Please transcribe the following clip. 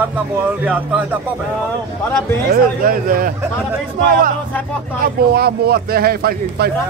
Namorando ali atrás dá problema. Não, parabéns. É. Parabéns pelas reportagens. Amor, a terra faz.